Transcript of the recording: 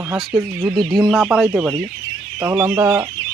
হাঁসকে যদি ডিম না পাড়াইতে পারি তাহলে আমরা